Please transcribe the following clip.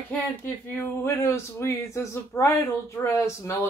Can't give you widow's weeds as a bridal dress.